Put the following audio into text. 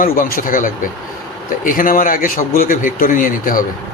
উপাংশ থাকা লাগবে। তো এখানে আমার আগে সবগুলোকে ভেক্টরে নিয়ে নিতে হবে।